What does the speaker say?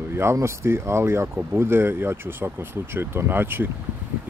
javnosti, ali ako bude, ja ću u svakom slučaju to naći.